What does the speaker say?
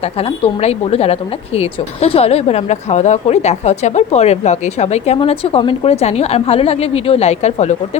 দেখালাম, তোমরাই বলো যারা তোমরা খেয়েছো। তো চলো এবার আমরা খাওয়া দাওয়া করি, দেখা হচ্ছে আবার পরের ব্লগে। সবাই কেমন আছো কমেন্ট করে জানিও, আর ভালো লাগলে ভিডিও লাইক আর ফলো করতে।